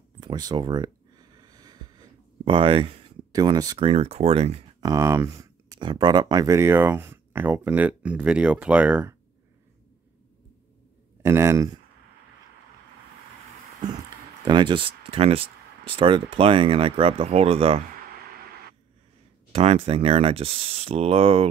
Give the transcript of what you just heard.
Voice over it by doing a screen recording. I brought up my video, I opened it in VideoPlayer, and then I just kind of started playing, and I grabbed a hold of the time thing there, and I just